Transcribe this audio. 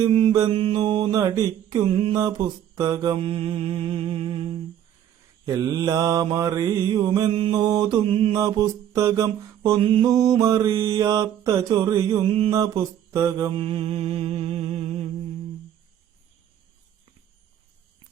െന്നു നടിക്കുന്ന പുസ്തകം, എല്ലാമറിയുമെന്നോതുന്ന പുസ്തകം, ഒന്നുമറിയാത്ത ചൊറിയുന്ന പുസ്തകം.